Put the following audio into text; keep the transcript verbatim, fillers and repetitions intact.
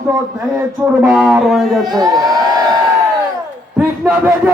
ভেঙে চুরমার হয়ে গেছে, ঠিক না? বেঠে।